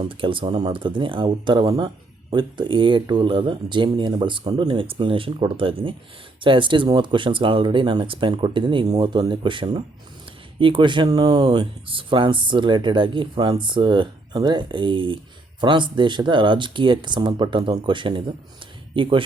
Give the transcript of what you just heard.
ಕೆಲಸವನ್ನು ಮಾಡ್ತಾಯಿದ್ದೀನಿ. ಆ ಉತ್ತರವನ್ನು with AI tool ಆದ ಜೆಮಿನಿಯನ್ನು ಬಳಸ್ಕೊಂಡು ನೀವು ಎಕ್ಸ್ಪ್ಲನೇಷನ್ ಕೊಡ್ತಾ ಇದ್ದೀನಿ. So as it is 30 ಕ್ವಶನ್ಸ್ಗಳು already ನಾನು ಎಕ್ಸ್ಪ್ಲೈನ್ ಕೊಟ್ಟಿದ್ದೀನಿ. ಈಗ 31ನೇ ಕ್ವಶನ್ನು. ಈ question France related ಆಗಿ, ಫ್ರಾನ್ಸ್ ಅಂದರೆ ಈ ಫ್ರಾನ್ಸ್ ದೇಶದ ರಾಜಕೀಯಕ್ಕೆ ಸಂಬಂಧಪಟ್ಟಂಥ ಒಂದು ಕ್ವಶನ್ ಇದು. ಈ ಕ್ವಶನ್.